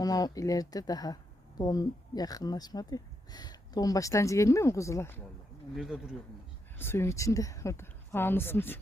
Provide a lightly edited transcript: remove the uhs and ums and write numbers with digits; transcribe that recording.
Ona ileride daha doğum yakınlaşmadı. Doğum başlayınca gelmiyor mu kuzular? Vallahi. Nerede duruyor bunlar? Suyun içinde orada. Fanusun.